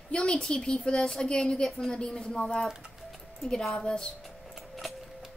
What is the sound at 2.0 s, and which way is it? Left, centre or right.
Speech, left.